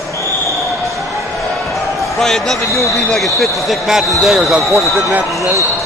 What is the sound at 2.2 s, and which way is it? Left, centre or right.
A man's voice, centre.